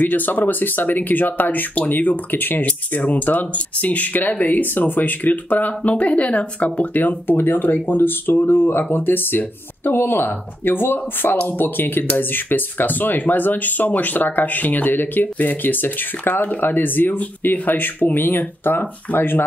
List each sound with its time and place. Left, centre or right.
0.0 s speech: left
2.6 s speech: left
8.5 s speech: left